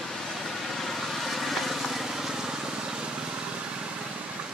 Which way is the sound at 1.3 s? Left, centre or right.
Centre.